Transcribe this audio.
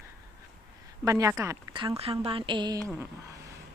บรรยากาศข้างๆบ้านเอง